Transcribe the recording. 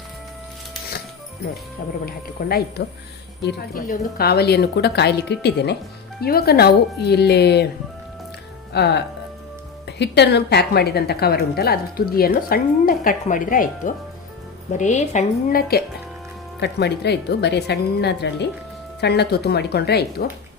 ನೋಡಿ, rubber band ಹಾಕಿಕೊಂಡಾಯಿತು. ಈ ರೀತಿ ಇಲ್ಲಿ ಒಂದು ಕಾವಲಿಯನ್ನು ಕೂಡ ಕಾಯಲಿಕ್ಕೆ ಇಟ್ಟಿದ್ದೇನೆ. ಇವಾಗ ನಾವು ಇಲ್ಲಿ ಹಿಟ್ಟನ್ನು ಪ್ಯಾಕ್ ಮಾಡಿದಂಥ ಕವರ್ ಉಂಟಲ್ಲ, ಅದ್ರ ತುದಿಯನ್ನು ಸಣ್ಣ ಕಟ್ ಮಾಡಿದರೆ ಆಯಿತು. ಬರೀ ಸಣ್ಣಕ್ಕೆ ಕಟ್ ಮಾಡಿದರೆ ಆಯಿತು. ಬರೀ ಸಣ್ಣದರಲ್ಲಿ ಸಣ್ಣ ತೂತು ಮಾಡಿಕೊಂಡ್ರೆ ಆಯಿತು.